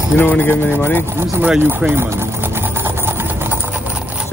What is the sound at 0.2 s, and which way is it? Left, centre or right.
Speech, centre.